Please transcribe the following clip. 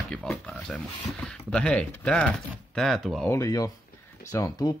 Väkivaltaa ja semmoista. Mutta hei, tää tuo oli jo. Se on.